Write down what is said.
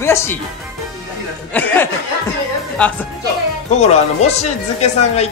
悔しい。あ、そう。心、もし漬けさんが。